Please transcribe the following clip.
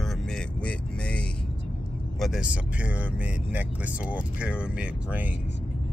Pyramid with me, whether it's a pyramid necklace or a pyramid ring.